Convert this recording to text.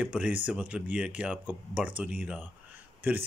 परहेज़ से मतलब ये है कि आपका बढ़ तो नहीं रहा। फिर।